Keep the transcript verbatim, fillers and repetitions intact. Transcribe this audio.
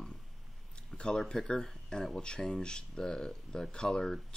Color picker, and it will change the, the color.